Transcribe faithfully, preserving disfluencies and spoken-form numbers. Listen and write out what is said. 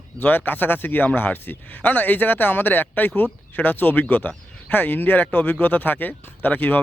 জয়ের কাছাকাছি গিয়ে আমরা হারছি। কারণ এই জায়গাতে আমাদের একটাই খুঁত, সেটা হচ্ছে অভিজ্ঞতা। হ্যাঁ, ইন্ডিয়ার একটা অভিজ্ঞতা থাকে, তারা কীভাবে।